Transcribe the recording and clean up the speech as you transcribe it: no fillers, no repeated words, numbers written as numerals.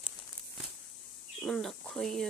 Bunu da koyuyorum.